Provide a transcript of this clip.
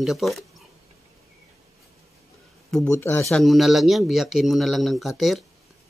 Po. Bubutasan mo na lang yan, biyakin mo na lang ng cutter.